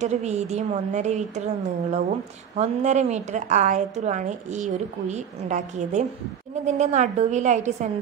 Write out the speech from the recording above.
വീതിയും 1.5 മീറ്റർ നീളവും 1.5 മീറ്റർ ആഴത്തിലുമാണ് ഈ ഒരു കുഴി ഉണ്ടാക്കിയത്. പിന്നെ ഇതിന്റെ നടുവിലായിട്ട്.